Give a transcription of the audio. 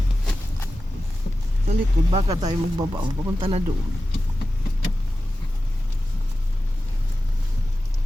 Sa likod, baka tayo magbaba. Oh, papunta na doon.